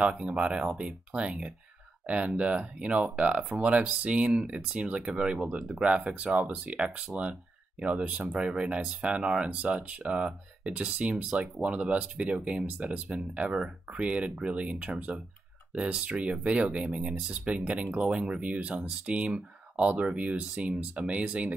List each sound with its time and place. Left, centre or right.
0.0 s speech: centre